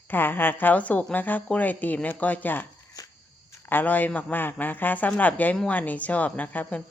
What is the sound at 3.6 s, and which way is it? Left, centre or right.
Speech, left.